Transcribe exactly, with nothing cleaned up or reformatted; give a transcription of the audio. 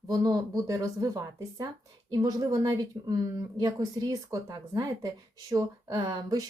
Воно буде розвиватися, і, можливо, навіть якось різко так, знаєте, що ви